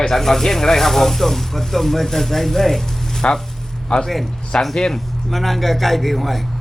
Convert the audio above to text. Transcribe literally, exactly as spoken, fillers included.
สันตอนเที่ยงก็ได้ครับผม ต้มก็ต้มไว้แต่ใส่เลย ครับเอา เป็น สันเที่ยง มานั่งใกล้ๆพี่ห้อย